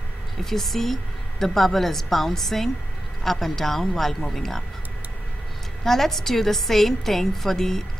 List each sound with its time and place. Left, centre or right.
0.4 s a woman's voice: centre
5.9 s a woman's voice: centre